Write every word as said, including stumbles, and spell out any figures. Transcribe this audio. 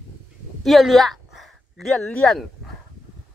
เอี้ยเลีย เลี่ยนเลี่ยน